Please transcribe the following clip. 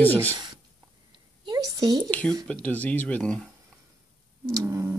You're safe. Cute but disease-ridden.